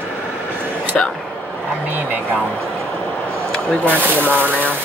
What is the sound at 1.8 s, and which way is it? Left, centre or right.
Speech, right.